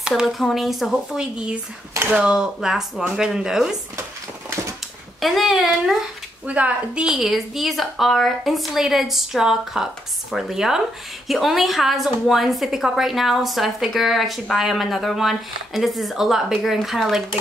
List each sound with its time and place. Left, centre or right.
0.2 s a woman's voice: centre
1.2 s speech: centre
5.2 s a woman's voice: centre
6.4 s speech: centre
7.1 s a woman's voice: centre